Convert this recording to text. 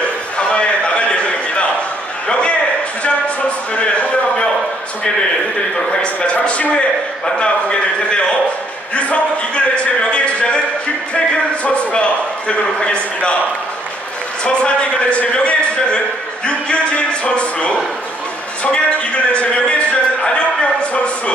강화해 나갈 예정입니다. 명예 주장 선수들을 한 명 한 명 소개를 해드리도록 하겠습니다. 잠시 후에 만나보게 될 텐데요. 유성 이글레츠의 명예 주장은 김태균 선수가 되도록 하겠습니다. 서산 이글레츠의 명예 주장은 윤규진 선수, 성현 이글레츠의 명예 주장은 안영명 선수.